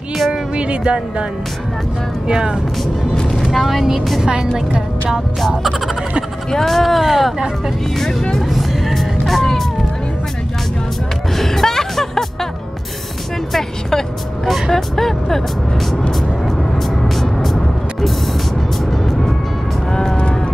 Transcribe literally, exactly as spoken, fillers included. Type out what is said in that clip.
You're really done, done. Done, done. Yeah. Now I need to find like a job job. Yeah. I need to find a job job. Confession. Uh,